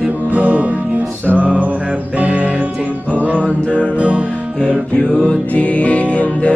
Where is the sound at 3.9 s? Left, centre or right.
Right.